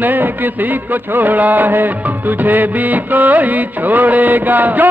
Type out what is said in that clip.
किसी को छोड़ा है, तुझे भी कोई छोड़ेगा।